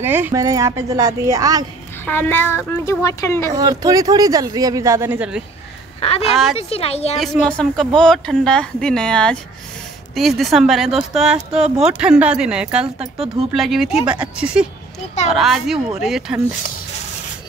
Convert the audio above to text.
गए। मैंने यहाँ पे जला दी है आग। हाँ, मुझे बहुत ठंड लग रही और थोड़ी थोड़ी जल रही है, अभी ज़्यादा नहीं जल रही। आज तो जलाई है। इस मौसम का बहुत ठंडा दिन है आज, 30 दिसंबर है दोस्तों। आज तो बहुत ठंडा दिन है। कल तक तो धूप लगी हुई थी अच्छी सी, और आज ही हो रही है ठंड।